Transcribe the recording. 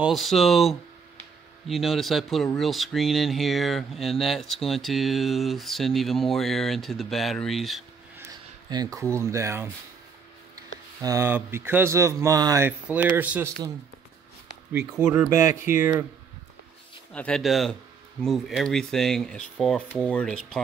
Also, you notice I put a Realscreen in here, and that's going to send even more air into the batteries and cool them down. Because of my flare system recorder back here, I've had to move everything as far forward as